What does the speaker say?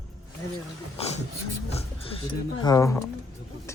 हो.